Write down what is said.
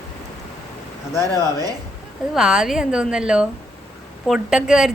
അതാരാ വാവേ? അത് വാവിയാന്ന് തോന്നുന്നല്ലോ, പൊട്ടൊക്കെ.